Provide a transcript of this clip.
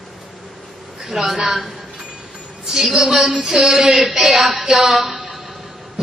그러나 지금은 틀을 빼앗겨.